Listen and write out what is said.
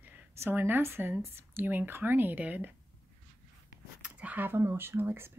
So in essence, you incarnated to have emotional experience.